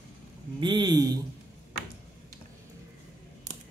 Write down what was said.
B.